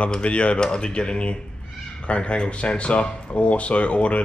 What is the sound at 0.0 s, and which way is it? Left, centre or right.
Speech, left.